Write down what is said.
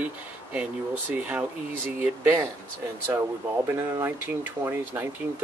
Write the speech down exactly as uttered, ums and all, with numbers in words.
And you will see how easy it bends. And so we've all been in the nineteen twenties, nineteen thirties.